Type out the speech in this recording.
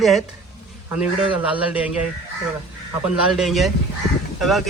आहेत आणि इकडे लाल लाल डेंगे आहे. हे बघा, आपण लाल डेंगे आहे. हे बघा.